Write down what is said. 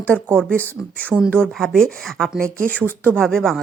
করবে সুন্দরভাবে, আপনাকে সুস্থভাবে।